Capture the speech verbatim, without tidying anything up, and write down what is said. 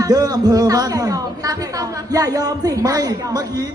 เดอร์อำเภอมากค่ะ ตามพี่ตั้มละ อย่ายอมสิ ไม่เมื่อกี้